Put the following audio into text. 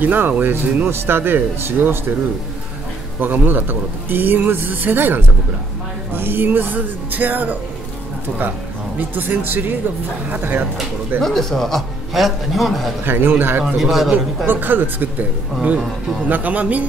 な親父の下で修行してる若者だった頃って、イームズ世代なんですよ、僕ら。イームズチェアとか、ミッドセンチュリーがバーって流行ってた頃で。なんでさ、あ、流行った、日本で流行った。はい、日本で流行ってた頃で、リバイバルみたいな。家具作ってる仲間みん。